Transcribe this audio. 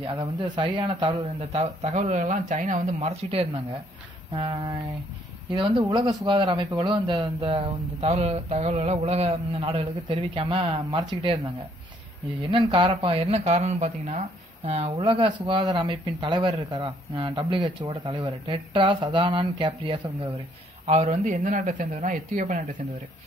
அதை வந்து சரியான தகவல், இந்த தகவல்களெல்லாம் சைனா வந்து மறைச்சிக்கிட்டே இருந்தாங்க. இதை வந்து உலக சுகாதார அமைப்புகளும் இந்த இந்த இந்த தகவல்களை உலக நாடுகளுக்கு தெரிவிக்காமல் மறைச்சிக்கிட்டே இருந்தாங்க. இது என்ன காரணம்னு பார்த்தீங்கன்னா, உலக சுகாதார அமைப்பின் தலைவர் இருக்காரா, WHOட தலைவர் டெட்ராஸ் அதானான் கேப்ரியாஸ்ங்கிறவர். அவர் வந்து எந்த நாட்டை சேர்ந்தவர்னா எத்தியோப்பியா நாட்டை சேர்ந்தவர்.